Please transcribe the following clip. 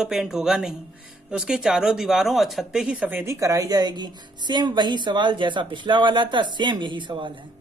तो पेंट होगा नहीं, उसके चारों दीवारों और छत पे ही सफेदी कराई जाएगी। सेम वही सवाल जैसा पिछला वाला था, सेम यही सवाल है।